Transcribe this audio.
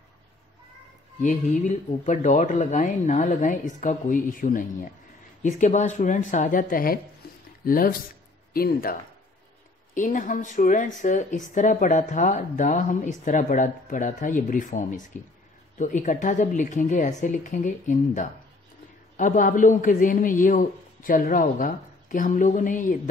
ये he will ऊपर dot लगाएं ना लगाएं इसका कोई इशू नहीं है। इसके बाद स्टूडेंट्स आ जाता है लफ्ज़ इन the. इन हम स्टूडेंट्स इस तरह पढ़ा था, दा हम इस तरह पढ़ा था, ये ब्रीफ फॉर्म इसकी। तो इकट्ठा जब लिखेंगे ऐसे लिखेंगे इन the. अब आप लोगों के जहन में ये चल रहा होगा कि हम लोगों ने ये।